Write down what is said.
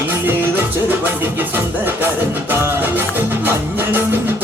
വെച്ചൊരു വണ്ടിക്ക് സ്വന്തക്കാരൻ താൻ. മഞ്ഞളും.